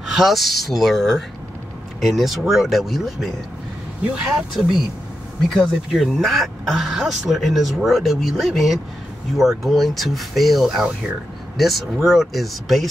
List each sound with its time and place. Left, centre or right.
0.1 s speech: centre